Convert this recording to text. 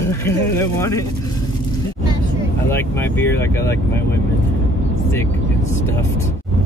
I want it. I like my beer like I like my women. Thick and stuffed.